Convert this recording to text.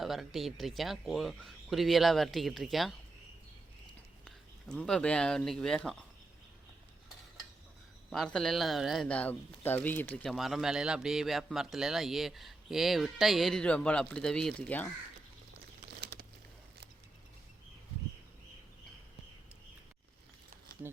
விரட்டிக்கிட்டு இருக்கேன். குருவியெல்லாம் விரட்டிக்கிட்டு இருக்கேன். ரொம்ப இன்றைக்கி வேகம். மரத்துலெல்லாம் இந்த தவிக்கிட்டு இருக்கேன். மரம் மேலையெல்லாம் அப்படியே வேப்ப மரத்துலலாம் விட்டால் ஏறிடுவேன் போல், அப்படி தவிக்கிட்டு இருக்கேன்.